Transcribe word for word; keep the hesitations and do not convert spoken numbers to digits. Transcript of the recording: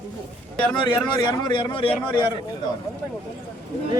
இரநூறு இரநூறு இரநூறு இரநூறு இரநூறு இரநூறு.